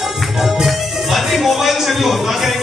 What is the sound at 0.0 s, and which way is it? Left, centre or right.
Music, centre.